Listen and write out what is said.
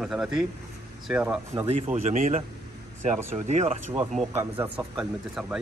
30، سيارة نظيفة وجميلة، سيارة سعودية، راح تشوفوها في موقع مزاد صفقة لمدة 4.